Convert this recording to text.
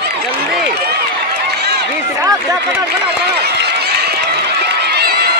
जल्दी 20 सेकंड। पकड़ पकड़ पकड़।